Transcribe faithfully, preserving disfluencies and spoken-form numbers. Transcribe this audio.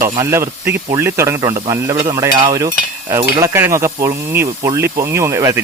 നല്ല വൃത്തിക്ക് പൊള്ളി തുടങ്ങിയിട്ടുണ്ട്. നല്ല വൃത്തി നമ്മുടെ ആ ഒരു ഏഹ്, ഉരുളക്കിഴങ്ങൊക്കെ പൊങ്ങി പൊള്ളി പൊങ്ങി പൊങ്ങി വരത്തില്ല.